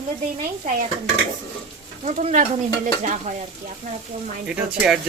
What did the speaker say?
দেই নাই, তাই এখন দিতেছি। নতুন রাঁধুনি হলে যা হয় আর কি, আপনারা কেউ মাইন্ড এটা হচ্ছে।